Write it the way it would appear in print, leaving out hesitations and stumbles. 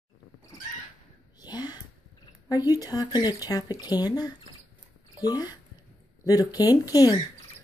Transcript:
Yeah. Are you talking to Tropicana? Yeah. Little Can Can.